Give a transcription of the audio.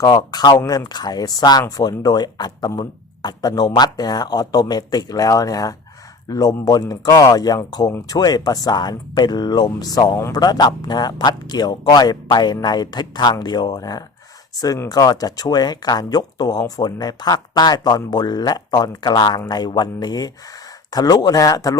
ก็เข้าเงื่อนไขสร้างฝนโดยอัตโนมัตินะฮะ automatic แล้วนะฮะ ลมบนก็ยังคงช่วยประสานเป็นลม2ระดับนะฮะพัดเกี่ยวก้อยไปในทิศทางเดียวนะฮะ ซึ่งก็จะช่วยให้การยกตัวของฝนในภาคใต้ตอนบนและตอนกลางในวันนี้ ทะลุนะฮะทะลุ